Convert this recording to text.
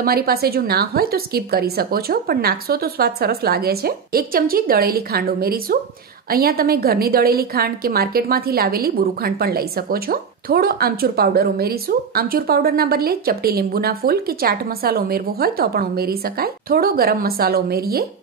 તમારી પાસે જો ના હોય તો સ્કીપ કરી શકો છો, પણ નાખશો તો સ્વાદ સરસ લાગે છે. 1 ચમચી દળેલી ખાંડ ઉમેરીશું. અહીંયા તમે ઘરની દળેલી ખાંડ કે માર્કેટમાંથી લાવેલી બુરુખાંડ પણ લઈ શકો છો. થોડો આમચૂર પાવડર ઉમેરીશું. આમચૂર પાવડરના બદલે ચપટી લીંબુના ફૂલ કે ચાટ મસાલો ઉમેરવો હોય તો પણ ઉમેરી શકાય. થોડો ગરમ મસાલો ઉમેરીએ.